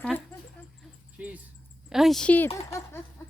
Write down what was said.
ฮะ Cheese. เอ้ยชีส